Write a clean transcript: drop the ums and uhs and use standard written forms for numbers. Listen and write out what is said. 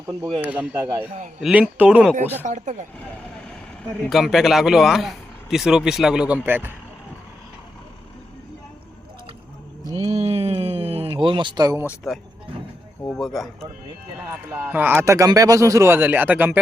आपण बघूया जमता काय. लिंक तोडू नकोस. गंप्याक लागलो हा, तिसरो पीस लागलो गंप्याक. हो मस्त आहे, हो मस्त आहे, हो बघा. हा, आता गंप्यापासून सुरुवात झाली आता गंप्या.